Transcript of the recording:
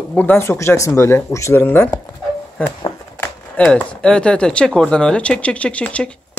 Buradan sokacaksın böyle uçlarından. Heh. Evet. Evet, evet, evet. Çek oradan öyle. Çek, çek, çek, çek, çek.